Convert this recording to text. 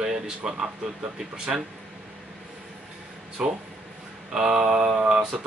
Ya, diskon up to 30%. So, setelah